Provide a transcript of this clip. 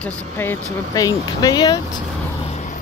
Does appear to have been cleared.